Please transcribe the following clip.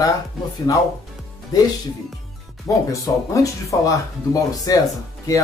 No final deste vídeo. Bom, pessoal, antes de falar do Mauro Cezar, que é